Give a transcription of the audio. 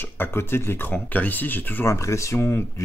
à côté de l'écran, car ici j'ai toujours l'impression